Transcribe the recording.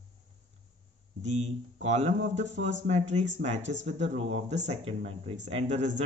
The column of the first matrix matches with the row of the second matrix, and the result.